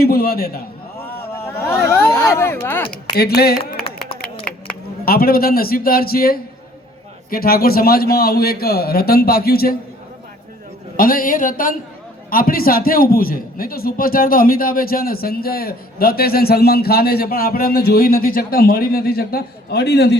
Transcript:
ભૂલવા દેતા. એટલે આપણે બધા નસીબદાર છીએ કે ઠાકોર સમાજમાં આવું એક રતન પાક્યું છે અને એ રતન આપણી સાથે ઊભું છે. નહીં તો સુપરસ્ટાર તો અમિતાભે છે અને સંજય દત્તે છે અને સલમાન ખાને છે, પણ આપણે એમને જોઈ નથી શકતા, મળી નથી શકતા, અડી નથી.